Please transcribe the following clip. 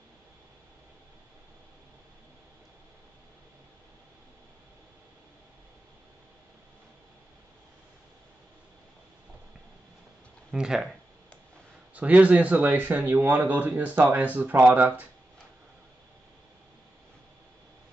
Okay, so here's the installation. You want to go to install Ansys product.